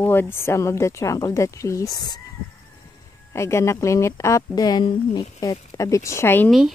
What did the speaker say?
Wood, some of the trunk of the trees. I gonna clean it up, then make it a bit shiny.